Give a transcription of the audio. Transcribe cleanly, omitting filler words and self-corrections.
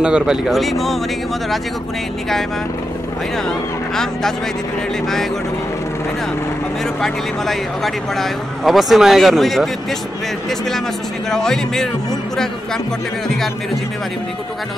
नगरपालिका। भोलि म भनेको म त राज्यको कुनै निकायमा हैन, आम दाजुभाइ दिदीबहिनीहरूले माया गर्नुभयो हैन, मेरो पार्टीले मलाई अगाडि बढायो, अवश्य माया गर्नुहुन्छ। त्यस बेलामा सोच्ने कुरा। अहिले मेरो मूल कुराको काम, कर्तव्य, अधिकार, मेरो जिम्मेवारी भनेको टोखा।